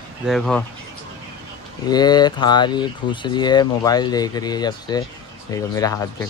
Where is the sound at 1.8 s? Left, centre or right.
Centre.